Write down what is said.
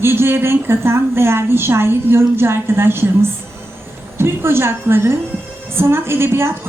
Geceye renk katan değerli şair, yorumcu arkadaşlarımız. Türk Ocakları Sanat Edebiyat.